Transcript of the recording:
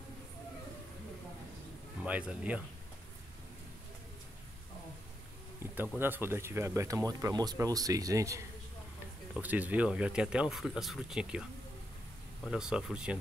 Mais ali, ó. Então quando as flores estiver abertas, eu mostro pra vocês, gente. Pra vocês verem, ó, já tem até as frutinhas aqui, ó. Olha só a frutinha.